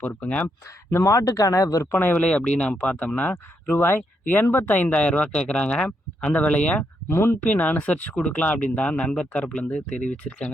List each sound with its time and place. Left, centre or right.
0.0 s speech: centre
0.4 s speech: left
2.1 s speech: centre
3.3 s speech: left
7.1 s speech: left
7.4 s speech: centre